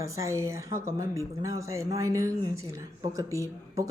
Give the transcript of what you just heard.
ใส่ เฮาก็มาบีบบักนาวใส่หน่อยหนึ่งจั่งซี้นะ ปกติ